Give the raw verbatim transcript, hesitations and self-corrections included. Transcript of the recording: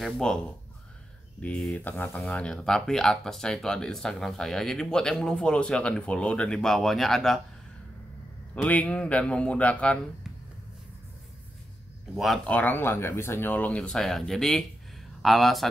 Cebol di tengah-tengahnya. Tetapi atasnya itu ada Instagram saya. Jadi buat yang belum follow silahkan di follow, dan di bawahnya ada link dan memudahkan buat orang lah nggak bisa nyolong itu saya. Jadi alasan.